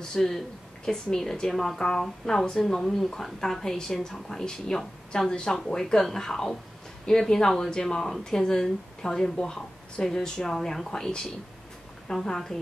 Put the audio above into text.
是 Kiss Me 的睫毛膏，那我是浓密款搭配纤长款一起用，这样子效果会更好。因为平常我的睫毛天生条件不好，所以就需要两款一起，让它可以。